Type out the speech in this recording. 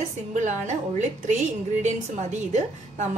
സിമ്പിളാണ്, only 3 ingredients മതി. ഇത്.